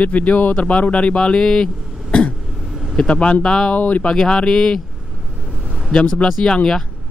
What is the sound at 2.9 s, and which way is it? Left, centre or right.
Speech, left.